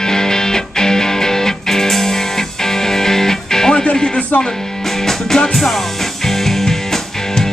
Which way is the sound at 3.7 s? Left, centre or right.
Left.